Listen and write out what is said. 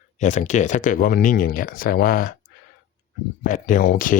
อย่าสังเกตถ้าเกิดว่ามันนิ่งอย่างเงี้ยแสดงว่า แบตยังโอเค